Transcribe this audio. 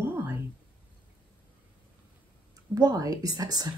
Why? Why is that so